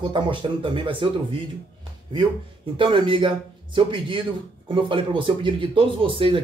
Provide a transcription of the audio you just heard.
Vou estar mostrando também, vai ser outro vídeo, viu? Então, minha amiga, seu pedido, como eu falei pra você, o pedido de todos vocês aqui.